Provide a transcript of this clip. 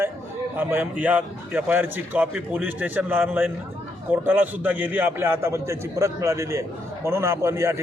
या FIRची copy police स्टेशनला online कोर्टाला सुद्धा गेली, आपल्या हातामध्ये त्याची प्रत मिळालेली आहे. म्हणून आपण या.